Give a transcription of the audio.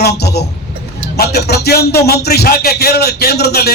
ಮತ್ತೆ ಪ್ರತಿಯೊಂದು ಮಂತ್ರಿ ಶಾಖೆ ಕೇರಳ ಕೇಂದ್ರದಲ್ಲಿ.